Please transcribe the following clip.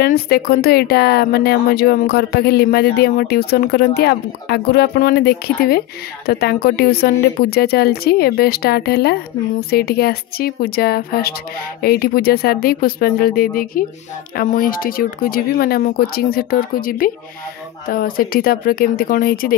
Friends, ଦେଖନ୍ତୁ, ଏଇଟା ମାନେ ଆମ ଯେଉଁ ଆମ ଘର ପାଖେ ଲିମା ଦିଦି ଆମ ଟ୍ୟୁସନ୍ କରନ୍ତି, ଆଗରୁ ଆପଣମାନେ ଦେଖିଥିବେ। ତ ତାଙ୍କ ଟ୍ୟୁସନ୍ରେ ପୂଜା ଚାଲିଛି, ଏବେ ଷ୍ଟାର୍ଟ ହେଲା। ମୁଁ ସେଇଠିକି ଆସିଛି। ପୂଜା ଫାଷ୍ଟ ଏଇଠି ପୂଜା ସାରିଦେଇ, ପୁଷ୍ପାଞ୍ଜଳି ଦେଇ ଦେଇକି ଆମ ଇନଷ୍ଟିଚ୍ୟୁଟ୍କୁ ଯିବି, ମାନେ ଆମ କୋଚିଂ ସେଣ୍ଟରକୁ ଯିବି। ତ ସେଠି ତାପରେ କେମିତି କ'ଣ ହେଇଛି।